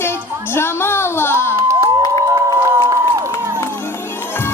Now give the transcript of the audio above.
Джамала.